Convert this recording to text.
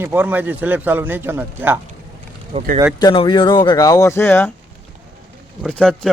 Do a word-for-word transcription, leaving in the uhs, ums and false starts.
પોરમાં હજી સ્લેબ ચાલુ નહીં થયો ને ત્યાં. તો કે અત્યારનો વીડિયો જોવો કે આવો છે, વરસાદ છે.